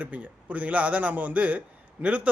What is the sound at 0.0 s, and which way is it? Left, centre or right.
A man's voice, right.